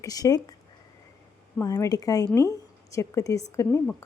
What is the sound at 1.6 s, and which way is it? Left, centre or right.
A woman's voice, centre.